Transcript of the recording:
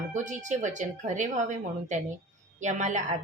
माणकोजीचे वचन खरे व्हावे म्हणून त्याने यमाला.